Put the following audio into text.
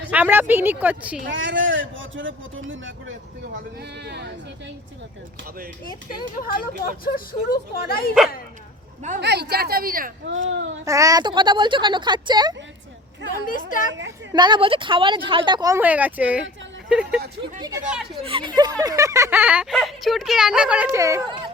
আমরা পিকনিক করছি। আরে বছরে প্রথম দিন না করে এর থেকে ভালো জিনিস কিছু হয় না। সেটাই হচ্ছে কথা। এর থেকে ভালো বছর শুরু করাই যায় না। এই চেঁচাবি না। হ্যাঁ, এত কথা বলছো কেন? খাচ্ছে না না, বলছে খাবারের ঝালটা কম হয়ে গেছে। ছুটকি রান্না করেছে।